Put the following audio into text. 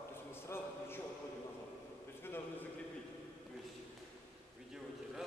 То есть мы сразу плечо отводим назад. То есть вы должны закрепить. То есть вы делаете раз.